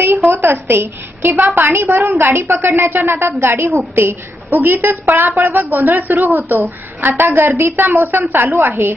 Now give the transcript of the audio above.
होत असते किंवा पाणी भरून गाडी पकडण्याच्या नादात गाडी हुकते. उगीचच पळापळ व गोंधळ सुरू होतो. आता गर्दीचा मोसम चालू आहे.